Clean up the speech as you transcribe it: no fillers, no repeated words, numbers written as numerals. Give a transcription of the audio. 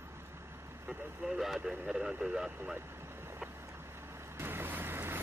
Roger, and Headhunters Oscar Mike.